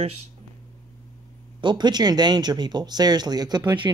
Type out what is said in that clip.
It'll put you in danger, people. Seriously, it could put you